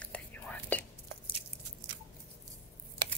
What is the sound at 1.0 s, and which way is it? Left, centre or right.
Biting, right.